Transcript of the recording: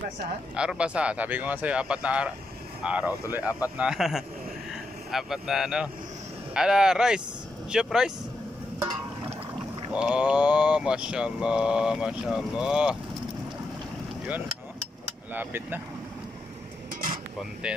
Arbasa. Sabi ko nga sa'yo, apat na araw tuloy, apat na apat na ano. Ala, rice. Chef rice. Oh, mashallah, mashallah. Yun, oh. Malapit na. Konti.